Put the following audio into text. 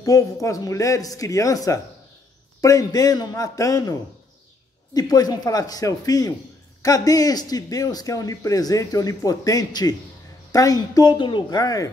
Povo com as mulheres, crianças, prendendo, matando. Depois vão falar que isso é o fim. Cadê este Deus que é onipresente, onipotente? Está em todo lugar.